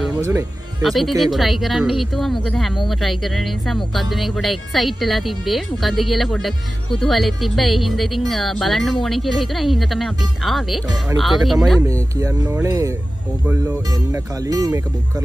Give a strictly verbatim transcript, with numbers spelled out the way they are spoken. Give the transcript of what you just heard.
Famous උනේ. අපිත් ඉතින් try කරන්න හිතුවා, මොකද හැමෝම try කරන නිසා මොකද්ද මේක පොඩ්ඩක් එක්සයිට් වෙලා තිබ්බේ, මොකද්ද කියලා පොඩ්ඩක් කුතුහලෙත් තිබ්බා. ඒ හින්දා ඉතින් බලන්න ඕනේ කියලා හිතුණා. ඒ හින්දා තමයි අපිත් ආවේ. අනිත් එක තමයි මේ කියන්න ඕනේ, ඕගොල්ලෝ එන්න කලින් මේක බුක් කරලා.